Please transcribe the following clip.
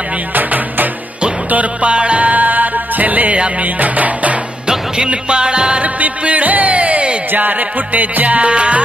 আমি, উত্তর পাড়ার ছেলে আমি, দক্ষিণ পাড়ার পিঁপড়ে যারে ফুটে যা।